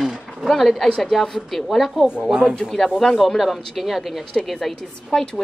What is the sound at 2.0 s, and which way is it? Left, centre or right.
Speech, centre.